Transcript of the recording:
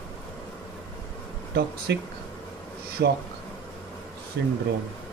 Toxic shock syndrome.